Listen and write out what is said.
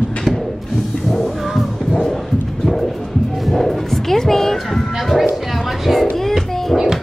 Excuse me. Now, Christian, I want you. Excuse me.